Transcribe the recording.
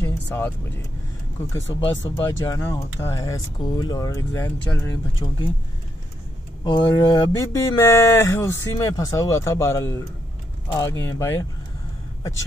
7 बजे, क्योंकि सुबह सुबह जाना होता है स्कूल और एग्ज़ाम चल रहे हैं बच्चों की। और अभी भी मैं उसी में फंसा हुआ था, बहरहाल आ गए हैं बाहर। अच्छा।